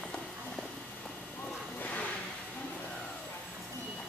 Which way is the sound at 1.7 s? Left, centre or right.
Left.